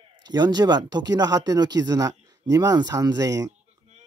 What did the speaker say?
40番、時の果ての絆、2万3000円。